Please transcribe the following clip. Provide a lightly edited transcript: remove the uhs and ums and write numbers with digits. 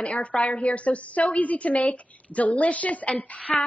An air fryer here. So easy to make, delicious and packed.